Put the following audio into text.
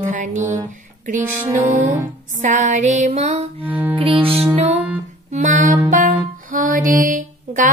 ধানি কৃষ্ণ সারে মা কৃষ্ণ মা পা হরে। গা।